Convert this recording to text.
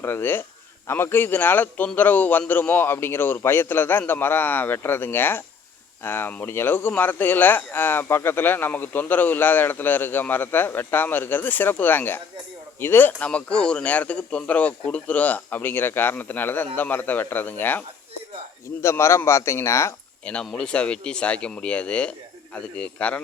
நமக்கு இதனால் தொந்தரவு வந்துருமோ அப்படிங்கிற ஒரு பயத்தில் தான் இந்த மரம் வெட்டுறதுங்க. முடிஞ்ச அளவுக்கு மரத்துகளை பக்கத்தில் நமக்கு தொந்தரவு இல்லாத இடத்துல இருக்க மரத்தை வெட்டாமல் இருக்கிறது சிறப்பு தாங்க. இது நமக்கு ஒரு நேரத்துக்கு தொந்தரவை கொடுத்துரும் அப்படிங்கிற காரணத்தினால தான் இந்த மரத்தை வெட்டுறதுங்க. இந்த மரம் பார்த்திங்கன்னா ஏன்னா முழுசாக வெட்டி சாய்க்க முடியாது. அதுக்கு கரண்.